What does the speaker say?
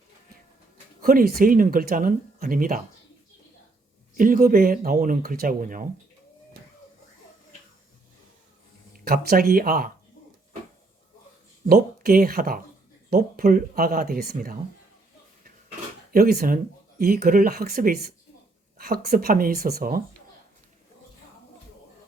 흔히 쓰이는 글자는 아닙니다. 1급에 나오는 글자군요. 갑자기 아, 높게 하다, 높을 아가 되겠습니다. 여기서는 이 글을 학습함에 있어서.